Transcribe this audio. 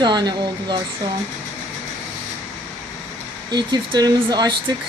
Tane oldular şu an. İlk iftarımızı açtık.